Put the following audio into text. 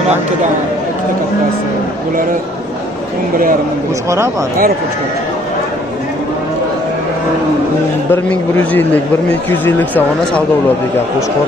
Makkadan ikkita kattasi. Bulari 11,5 ming. Qo'chqor bor. Har qo'chqor. 1150, 1250 so'mona savdo bo'lyapti ekan qo'chqor.